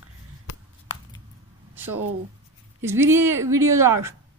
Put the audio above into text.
So his videos are